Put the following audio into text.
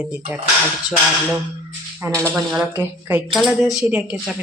എത്തിയിട്ടാണ് അടിച്ചു വാരലും അങ്ങനെയുള്ള പണികളൊക്കെ കഴിക്കാനുള്ളത് ശരിയാക്കി വെച്ചാൽ.